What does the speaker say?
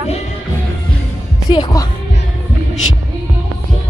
Sì, è qua.